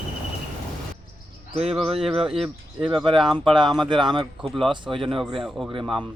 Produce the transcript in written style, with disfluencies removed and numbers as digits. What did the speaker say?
তো এভাবে এ ব্যাপারে আম পাড়া আমাদের আমের খুব লস, ওই জন্য অগ্রিম আম।